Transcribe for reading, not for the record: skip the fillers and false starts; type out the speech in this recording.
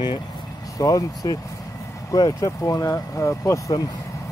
Stolnici koja je čepovana posle.